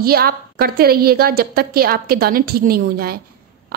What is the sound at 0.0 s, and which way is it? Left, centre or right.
A woman's voice, right.